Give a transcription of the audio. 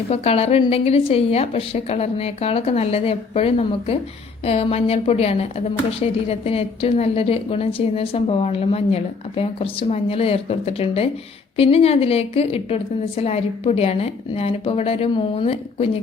ഇപ്പോൾ കളർ ഉണ്ടെങ്കിൽ ചെയ്യുക, പക്ഷേ കളറിനേക്കാളൊക്കെ നല്ലത് എപ്പോഴും നമുക്ക് മഞ്ഞൾപ്പൊടിയാണ്. അത് നമുക്ക് ശരീരത്തിന് ഏറ്റവും നല്ലൊരു ഗുണം ചെയ്യുന്ന ഒരു സംഭവമാണല്ലോ മഞ്ഞൾ. അപ്പോൾ ഞാൻ കുറച്ച് മഞ്ഞൾ ചേർത്ത് കൊടുത്തിട്ടുണ്ട്. പിന്നെ ഞാൻ അതിലേക്ക് ഇട്ട് കൊടുത്തതെന്ന് വെച്ചാൽ അരിപ്പൊടിയാണ്. ഞാനിപ്പോൾ ഇവിടെ ഒരു 3 കുഞ്ഞി